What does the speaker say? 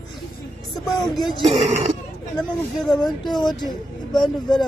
Siba ugijima noma kufika abantu ukuthi abantu vele.